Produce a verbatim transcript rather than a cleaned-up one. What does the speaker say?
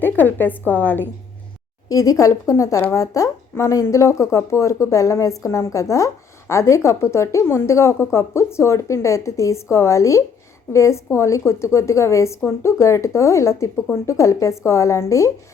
కలిపేసుకోవాలి. ఇది కలుపుకున్న తర్వాత మనం ఇందులో ఒక కప్పు వరకు బెల్లం వేసుకున్నాం కదా, అదే కప్పుతోటి ముందుగా ఒక కప్పు సోడిపిండి అయితే తీసుకోవాలి, వేసుకోవాలి. కొద్ది కొద్దిగా వేసుకుంటూ గరిటెతో ఇలా తిప్పుకుంటూ కలిపేసుకోవాలండి.